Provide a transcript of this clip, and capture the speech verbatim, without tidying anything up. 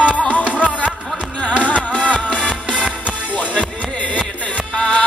เพราะรักคนงาม ปวดใจพี่ติดตา